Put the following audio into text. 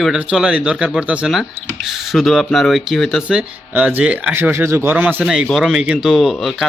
Incubator চলারই দরকার পড়তেছে না। শুধু আপনার ওই কি হইতাছে যে আশেপাশে যে গরম আছে না, এই গরমে কিন্তু কাজ।